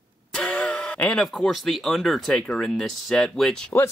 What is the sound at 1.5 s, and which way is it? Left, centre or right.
Speech, centre.